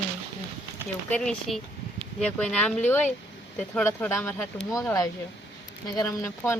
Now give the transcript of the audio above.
એવું કરવી છે. જે કોઈને આંબલી હોય તે થોડા થોડા અમારા હાટું મોકલાવજો, નકર અમને ફોન.